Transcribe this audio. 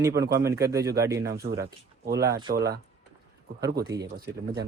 એની પણ કોમેન્ટ કરી દેજો, ગાડીનું નામ શું રાખી, ઓલા ટોલા હરખું થઈ જાય પાછું, એટલે મજા.